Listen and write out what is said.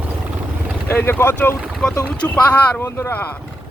এই যে কত কত উঁচু পাহাড় বন্ধুরা।